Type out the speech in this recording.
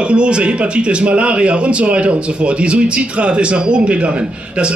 Tuberkulose, Hepatitis, Malaria und so weiter und so fort. Die Suizidrate ist nach oben gegangen. Das